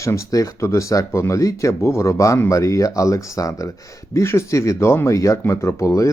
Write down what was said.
З тих, хто досяг повноліття, був Роман Марія Олександр, більшості відомий як митрополит.